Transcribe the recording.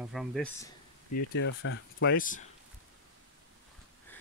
From this beauty of a place.